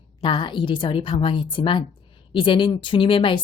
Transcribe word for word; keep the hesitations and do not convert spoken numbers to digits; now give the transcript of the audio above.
나 이리저리 방황했지만 이제는 주님의 말씀.